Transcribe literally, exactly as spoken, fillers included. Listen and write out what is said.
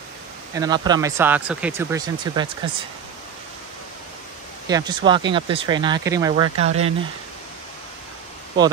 And then I'll put on my socks. Okay, tubers and tubettes, because yeah, I'm just walking up this right now, getting my workout in. Well,